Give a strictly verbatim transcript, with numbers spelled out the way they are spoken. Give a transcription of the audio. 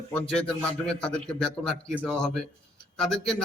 পঞ্চায়েতের মাধ্যমে তাদেরকে বেতন আটকিয়ে দেওয়া হবে, তাদেরকে।